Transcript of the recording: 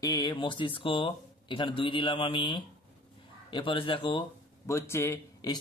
এ মস্তিষ্ক, এখানে 2 দিলাম আমি। এরপরে দেখো বলছে।